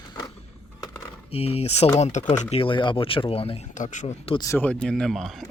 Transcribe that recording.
І салон також білий або червоний. Так що тут сьогодні нема.